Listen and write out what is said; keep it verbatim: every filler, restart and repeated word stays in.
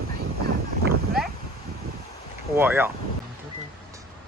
그래? 우와, 야.